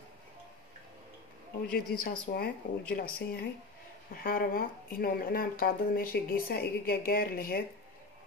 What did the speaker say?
Ujeediin, saas waaye, wuu jilicsan yahay. Waxaa rabaa inuu micnaha qaadada meesha geesaha iga gaagaari laheyd.